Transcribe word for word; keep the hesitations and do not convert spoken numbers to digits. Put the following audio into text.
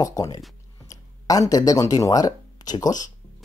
Con él. Antes de continuar, chicos,